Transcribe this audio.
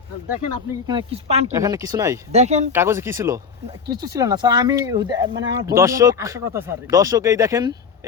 দেখেন আপনি এখানে কিছু পান কি? এখানে কিছু নাই। দেখেন। কাগজে কি ছিল? কিছু ছিল না স্যার। আমি মানে আমার দর্শক, আসার কথা স্যার। দর্শক এই দেখেন।